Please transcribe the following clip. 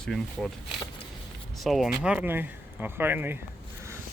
Він код. Салон гарний, охайний.